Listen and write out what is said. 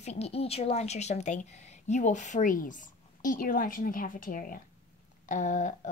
Eat your lunch or something. You will freeze. Eat your lunch in the cafeteria.